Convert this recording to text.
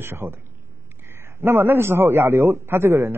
时候的。那么那个时候亚流他这个人呢？